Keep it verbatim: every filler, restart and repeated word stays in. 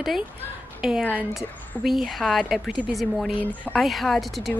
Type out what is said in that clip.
Today, and we had a pretty busy morning. I had to do